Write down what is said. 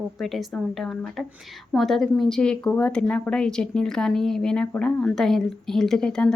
పోపు పెట్టేస్తూ ఉంటాం అనమాట. మోతాదుకు మించి ఎక్కువగా తిన్నా కూడా ఈ చట్నీలు కానీ ఏవైనా కూడా అంత హెల్త్కి అయితే అంత.